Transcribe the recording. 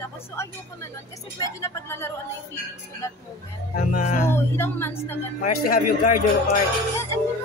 Ako. So ayoko na nun kasi medyo napaglalaroan na yung feelings ko that moment. Tama. So ilang months na gano'n. Mars, to have you guard your heart. And you